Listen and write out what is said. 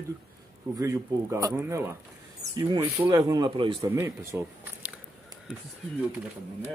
Eu vejo o povo gravando, né, lá. E eu tô levando lá para isso também, pessoal. Esses pneus aqui da caminhonete.